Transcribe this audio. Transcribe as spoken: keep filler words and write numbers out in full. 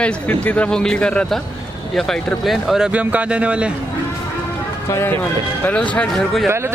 Screen की तरफ उंगली कर रहा था या फाइटर प्लेन। और अभी हम कहाँ जाने वाले हैं? कहाँ जाने वाले हैं? पहले तो शायद घर को पहले।